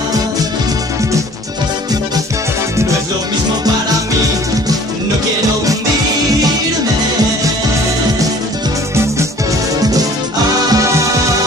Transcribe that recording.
No es lo mismo para mí, no quiero hundirme.